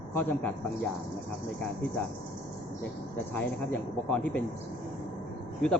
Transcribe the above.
ข้อจำกัดบางอย่างนะครับในการที่จะใช้นะครับอย่างอุปกรณ์ที่เป็น ยุทธ